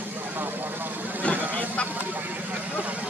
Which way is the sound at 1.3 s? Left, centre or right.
Right.